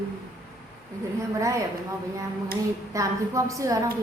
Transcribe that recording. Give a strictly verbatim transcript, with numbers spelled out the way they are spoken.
ไปขึ้นเฮือนบ่ได้อะไปเมาไปยามอันนี้ตามที่ความเชื่อเนาะ.